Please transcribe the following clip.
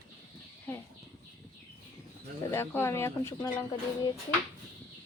হ্যাঁ, তো দেখো আমি এখন শুকনো লঙ্কা দিয়ে দিয়েছি।